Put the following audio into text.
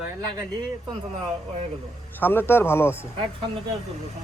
লাগাইলি চঞ্চনা হয়ে গেল। সামনের টায়ার ভালো আছে। এক সামনে টায়ার চলবো।